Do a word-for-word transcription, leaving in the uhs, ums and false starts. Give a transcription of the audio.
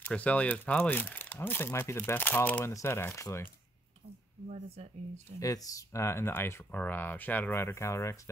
Cresselia is probably, I would think, might be the best holo in the set, actually. What is it used in? It's uh, in the Ice or uh, Shadow Rider Calyrex.